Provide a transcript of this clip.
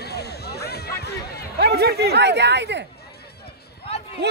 Ajmo, Đorđi! Ajde, ajde!